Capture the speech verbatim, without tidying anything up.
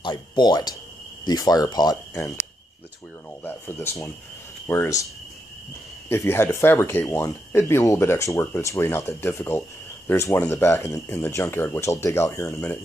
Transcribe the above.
I bought the fire pot and the tuyere and all that for this one, whereas if you had to fabricate one, it'd be a little bit extra work, but it's really not that difficult. There's one in the back in the, in the junkyard, which I'll dig out here in a minute.